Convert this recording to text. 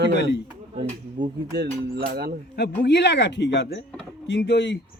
বলি? বুকিতে লাগানো। হ্যাঁ, বুগি লাগা ঠিক আছে, কিন্তু ওই।